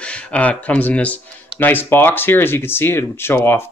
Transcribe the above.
Comes in this nice box here. As you can see, it would show off